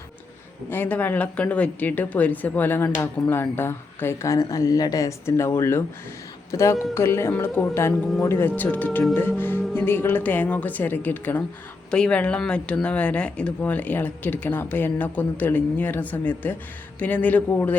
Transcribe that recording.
ഞാൻ ഇത് വെള്ളമൊക്കെ കൊണ്ട് വറ്റിയിട്ട് പൊരിച്ച പോലെ കണ്ടാക്കുമ്പോഴാണ് കേട്ടോ കഴിക്കാൻ നല്ല ടേസ്റ്റ് ഉണ്ടാവുള്ളൂ. അപ്പോൾ ഇതാ കുക്കറിൽ നമ്മൾ കൂട്ടാനും കൂടി വെച്ചെടുത്തിട്ടുണ്ട്. ഇതിലേക്കുള്ള തേങ്ങ ഒക്കെ ചിരകിയെടുക്കണം. അപ്പോൾ ഈ വെള്ളം വറ്റുന്ന വരെ ഇതുപോലെ ഇളക്കിയെടുക്കണം. അപ്പോൾ എണ്ണ ഒക്കെ ഒന്ന് തെളിഞ്ഞ് വരുന്ന സമയത്ത് പിന്നെ ഇതിൽ കൂടുതൽ.